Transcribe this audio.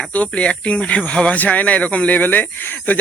এত play acting মানে ভাবা যায় না এরকম লেভেলে। তো।